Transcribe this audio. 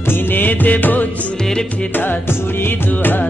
কিনে দেব চুলের ফিতা চুড়ি দুহাত।